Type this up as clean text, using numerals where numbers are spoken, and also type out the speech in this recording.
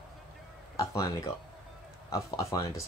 I finally decided.